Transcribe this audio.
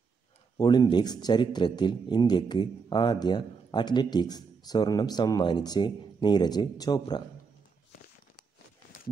Olympics ചരിത്രത്തിൽ ഇന്ത്യക്ക് ആദ്യ അത്ലറ്റിക്സ് സ്വർണം സമ്മാനിച്ച് നീരജ് ചോപ്ര.